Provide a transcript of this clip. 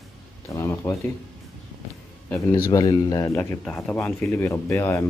تمام يا اخواتي. ده بالنسبة للأكل بتاعها. طبعا في اللي بيربيها.